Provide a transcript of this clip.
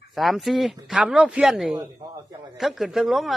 34 ถามเราเพี้ยนนี่ ทั้งขึ้นทั้งลง